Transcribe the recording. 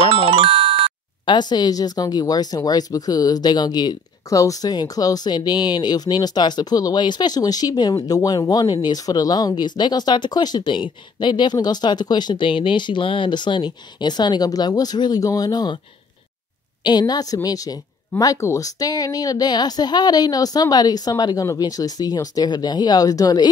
Grandmama. I say it's just gonna get worse and worse because they gonna get closer and closer. And then if Nina starts to pull away, especially when she been the one wanting this for the longest, they gonna start to question things. They definitely gonna start to question things. And then she lying to Sonny, and Sonny gonna be like, what's really going on? And not to mention, Michael was staring Nina down. I said, how they know somebody gonna eventually see him stare her down? He always doing it.